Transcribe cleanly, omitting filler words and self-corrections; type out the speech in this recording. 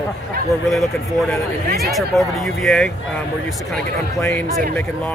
We're really looking forward to an easy trip over to UVA. We're used to kind of getting on planes and making long